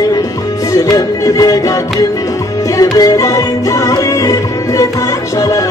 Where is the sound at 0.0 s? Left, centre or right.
Left.